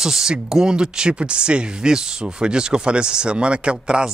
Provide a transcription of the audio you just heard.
O segundo tipo de serviço, foi disso que eu falei essa semana, que é o